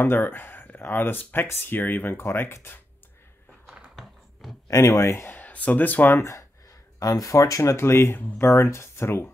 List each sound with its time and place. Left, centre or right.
0.0 s speech: left
3.6 s a sound: centre
3.9 s a sound: centre
4.6 s speech: left
5.3 s speech: left
6.1 s speech: left
7.0 s speech: left